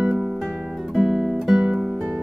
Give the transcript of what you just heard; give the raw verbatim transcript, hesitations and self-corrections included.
(no speech)